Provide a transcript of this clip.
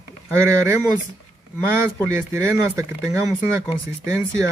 Agregaremos más poliestireno hasta que tengamos una consistencia.